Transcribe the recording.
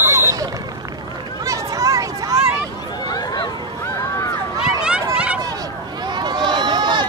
Ari, Ari!